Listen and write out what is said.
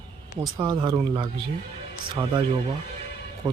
অসাধারণ লাগছে সাদা জবা।